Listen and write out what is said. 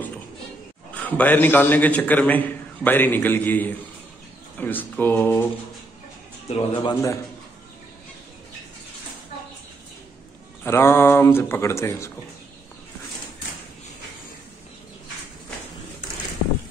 दोस्तों बाहर निकालने के चक्कर में बाहर ही निकल गई ये। अब इसको दरवाज़ा बंद है, आराम से पकड़ते हैं इसको।